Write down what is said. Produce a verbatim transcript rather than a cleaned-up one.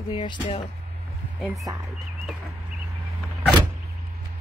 We are still inside.